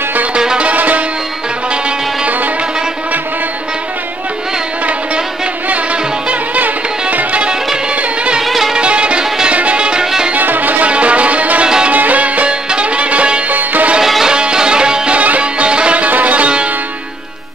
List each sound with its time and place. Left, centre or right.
0.6 s music: right
6.5 s music: right
8.4 s music: centre
8.7 s music: right
10.3 s music: right
10.9 s music: right
11.6 s music: right
11.9 s music: right
13.5 s music: right
14.2 s music: right
15.1 s music: right
16.1 s music: right